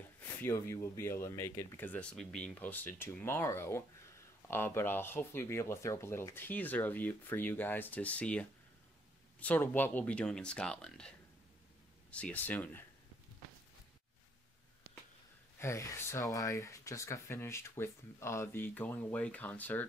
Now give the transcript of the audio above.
Few of you will be able to make it because this will be being posted tomorrow. But I'll hopefully be able to throw up a little teaser for you guys to see sort of what we'll be doing in Scotland. See you soon. Hey, so I just got finished with the Going Away concert.